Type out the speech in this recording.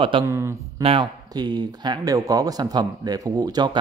Ở tầng nào thì hãng đều có cái sản phẩm để phục vụ cho cả.